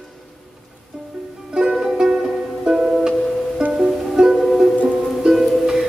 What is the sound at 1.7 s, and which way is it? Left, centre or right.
Music, centre.